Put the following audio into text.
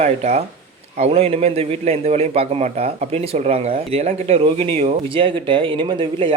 ஆயிட்டா, அவளும் இனிமேல் இந்த வீட்டில் எந்த வேலையும் பார்க்க மாட்டா அப்படின்னு சொல்கிறாங்க. இதெல்லாம் கிட்ட ரோகிணியோ விஜயா கிட்ட இனிமேல் இந்த வீட்டில்